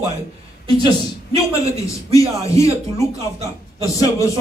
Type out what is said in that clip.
It's just New Methodist. We are here to look after the service.